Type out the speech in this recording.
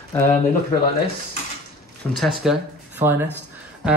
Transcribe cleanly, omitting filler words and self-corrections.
They look a bit like this, from Tesco, finest.